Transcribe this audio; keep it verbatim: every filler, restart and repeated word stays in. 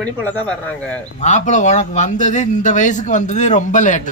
மணி போலதான் வர்றாங்க. மாப்பிள்ளை உனக்கு வந்தது இந்த வயசுக்கு வந்தது ரொம்ப லேட்டு.